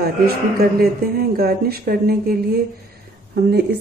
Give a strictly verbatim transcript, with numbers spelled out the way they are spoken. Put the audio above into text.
Garnish भी कर लेते हैं। गार्निश करने के लिए हमने इस।